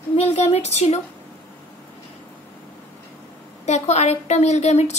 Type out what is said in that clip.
Mail gamete ছিল। দেখো আরেকটা মেল গ্যামেট।